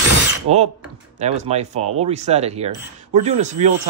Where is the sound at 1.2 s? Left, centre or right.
Centre.